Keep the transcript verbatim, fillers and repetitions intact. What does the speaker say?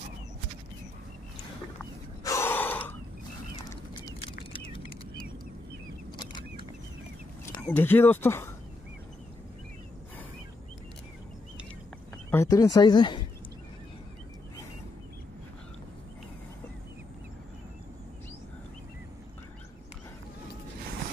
देखिए दोस्तों, बेहतरीन साइज है।